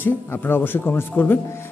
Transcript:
আপনারা অবশ্যই কমেন্টস করবেন।